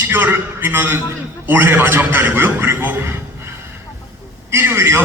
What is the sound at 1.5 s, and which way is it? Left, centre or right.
A man's voice, right.